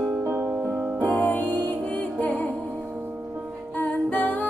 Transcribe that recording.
ていてあな。